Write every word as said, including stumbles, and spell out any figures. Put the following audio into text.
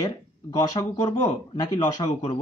গসাগু করব নাকি লসাগু করব?